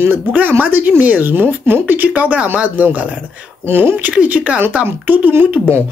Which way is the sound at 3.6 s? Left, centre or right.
Right.